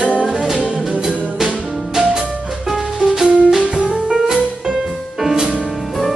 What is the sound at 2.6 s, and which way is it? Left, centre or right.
Music, centre.